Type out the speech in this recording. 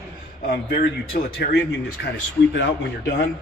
Very utilitarian. You can just kind of sweep it out when you're done.